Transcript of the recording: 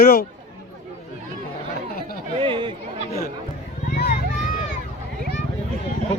Zero.